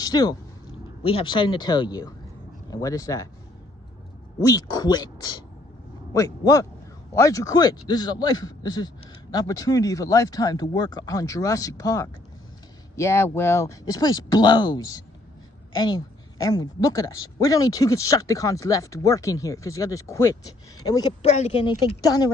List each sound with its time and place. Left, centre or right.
0.0 s a woman's voice: centre
4.4 s a woman's voice: centre
21.2 s a woman's voice: left